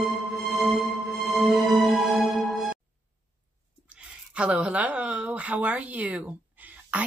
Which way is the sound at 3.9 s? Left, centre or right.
Right.